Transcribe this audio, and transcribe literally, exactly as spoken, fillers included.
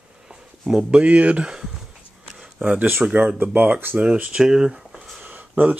My bed. Uh, disregard the box. There's chair. Another